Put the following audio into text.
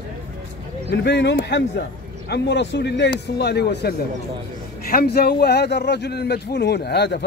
من بينهم حمزة عم رسول الله صلى الله عليه وسلم. حمزة هو هذا الرجل المدفون هنا، هذا.